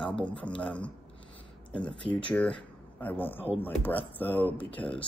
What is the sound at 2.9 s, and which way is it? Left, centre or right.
Speech, centre.